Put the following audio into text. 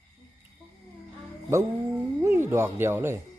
บู๊ยดอกเดียวเลย